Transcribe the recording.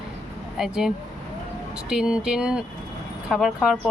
এই যে tin tin খাবার খাওয়ার পর।